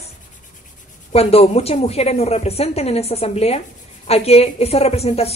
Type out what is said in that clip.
Cuando muchas mujeres nos representen en esa asamblea, a que esa representación